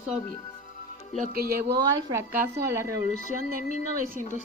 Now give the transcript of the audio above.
Soviets, lo que llevó al fracaso a la Revolución de 1900.